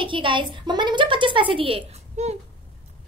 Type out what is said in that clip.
देखिए गाइस, मम्मा ने मुझे 25 पैसे दिए।